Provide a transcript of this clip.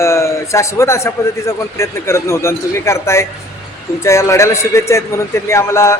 शाश्वत अशा पद्धतीचा कोण प्रयत्न करत नव्हता आणि तुम्ही करताय, तुमच्या या लढ्याला शुभेच्छा आहेत म्हणून त्यांनी आम्हाला.